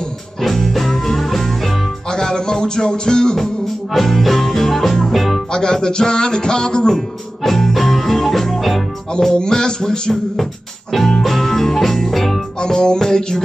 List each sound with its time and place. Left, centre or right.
0.4 s music: centre
2.0 s music: left
3.3 s music: centre
5.1 s music: centre
5.5 s speech: left
6.9 s music: centre
9.2 s speech: centre
10.9 s music: centre
12.5 s speech: left